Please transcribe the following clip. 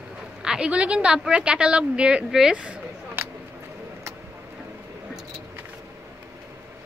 আর এগুলো কিন্তু আপনারা ক্যাটালগ ড্রেস।